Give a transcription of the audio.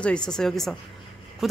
있어서 여기서.